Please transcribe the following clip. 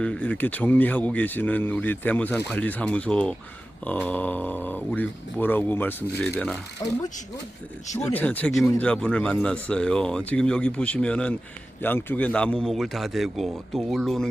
이렇게 정리하고 계시는 우리 대모산 관리사무소 우리 뭐라고 말씀드려야 되나? 아니 뭐 직원이에요. 책임자분을 만났어요. 지금 여기 보시면은 양쪽에 나무목을 다 대고 또 올라오는.